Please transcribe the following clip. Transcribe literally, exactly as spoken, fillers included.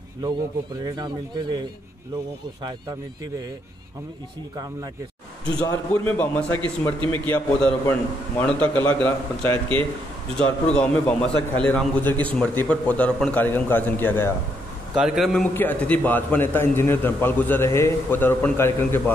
लोगों को प्रेरणा मिलती रहे, लोगों को सहायता मिलती रहे, हम इसी कामना के। जुझारपुर में भामाशाह की स्मृति में किया पौधारोपण। मानवता कला ग्राम पंचायत के जुझारपुर गांव में भामाशाह ख्याले राम गुजर की स्मृति पर पौधारोपण कार्यक्रम का आयोजन किया गया। कार्यक्रम में मुख्य अतिथि भाजपा नेता इंजीनियर धर्मपाल गुजर रहे। पौधारोपण कार्यक्रम के बाद।